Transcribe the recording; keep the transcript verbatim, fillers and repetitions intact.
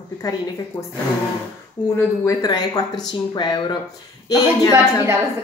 Più carine che costano uno, due, tre, quattro, cinque euro. E niente.